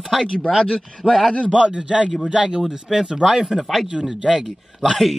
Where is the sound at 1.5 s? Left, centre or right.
Right.